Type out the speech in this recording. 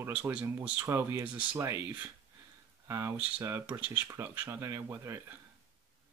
I saw these in was 12 Years a Slave, which is a British production. I don't know whether it